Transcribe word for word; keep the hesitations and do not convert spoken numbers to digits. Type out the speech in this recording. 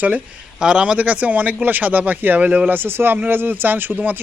চলে। আর আমাদের কাছে অনেকগুলো সাদা পাখি অ্যাভেলেবল আছে। সো আপনারা যদি চান শুধুমাত্র।